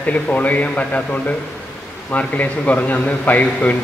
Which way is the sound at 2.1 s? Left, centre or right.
Centre.